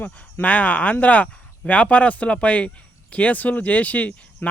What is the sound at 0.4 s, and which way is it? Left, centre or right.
Speech, left.